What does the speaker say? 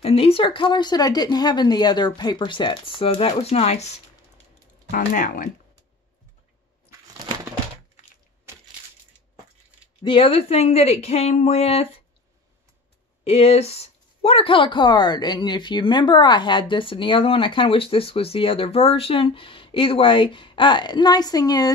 And these are colors that I didn't have in the other paper sets, so that was nice on that one. The other thing that it came with is watercolor card. And if you remember, I had this in the other one. I kind of wish this was the other version. Either way, nice thing is,